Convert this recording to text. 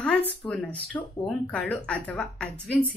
1/4 spoon ಅಷ್ಟು ಓಂಕಾಳು ಅಥವಾ ಅಜ್ವಿನ್.